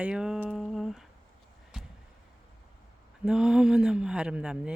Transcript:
너무너무 아름답네요.